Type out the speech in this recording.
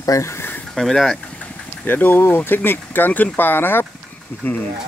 ไปไม่ได้ เดี๋ยวดูเทคนิคการขึ้นป่านะครับ